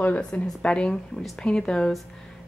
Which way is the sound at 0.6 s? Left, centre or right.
Centre.